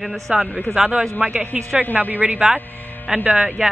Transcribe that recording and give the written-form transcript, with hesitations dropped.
In the sun, because otherwise you might get heat stroke and that'll be really bad. And yeah.